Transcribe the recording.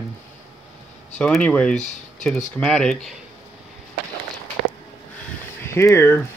So anyways, to the schematic. Here.